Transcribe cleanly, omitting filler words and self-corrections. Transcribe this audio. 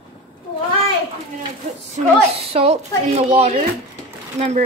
Why? I'm gonna put some salt in the water. Remember,